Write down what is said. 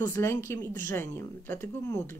To z lękiem i drżeniem, dlatego módlmy.